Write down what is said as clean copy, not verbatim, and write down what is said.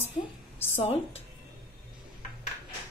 Spoon salt.